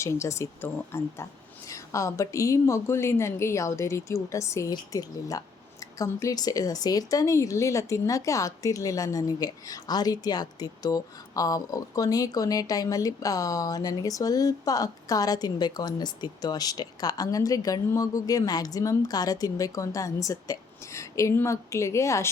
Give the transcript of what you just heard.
Changes ಇತ್ತು ಅಂತ. But ಈ ಮಗುಲಿ ನನಗೆ ಯಾವುದೇ ರೀತಿ ಊಟ ಸೇರ್ತಿರಲಿಲ್ಲ, ಕಂಪ್ಲೀಟ್ ಸೇರ್ತಾನೇ ಇರಲಿಲ್ಲ, ತಿನ್ನೋಕ್ಕೆ ಆಗ್ತಿರಲಿಲ್ಲ ನನಗೆ, ಆ ರೀತಿ ಆಗ್ತಿತ್ತು. ಕೊನೆ ಕೊನೆ ಟೈಮಲ್ಲಿ ನನಗೆ ಸ್ವಲ್ಪ ಖಾರ ತಿನ್ನಬೇಕು ಅನ್ನಿಸ್ತಿತ್ತು ಅಷ್ಟೇ. ಹಂಗಂದ್ರೆ ಗಂಡು ಮಗುಗೆ ಮ್ಯಾಕ್ಸಿಮಮ್ ಖಾರ ತಿನ್ನಬೇಕು ಅಂತ ಅನಿಸುತ್ತೆ, ಹೆಣ್ಮಕ್ಳಿಗೆ.